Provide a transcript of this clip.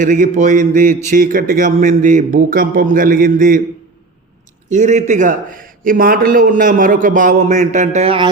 చిరిగిపోయింది, చీకటి గమ్మింది, భూకంపం కలిగింది. ఈ రీతిగా ఈ మాటలో ఉన్న మరొక భావం ఏంటంటే,